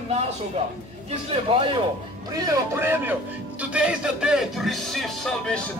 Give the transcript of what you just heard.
नाश होगा। इसलिए भाइयों, प्रियो, प्रेमियों, today is the day to receive salvation.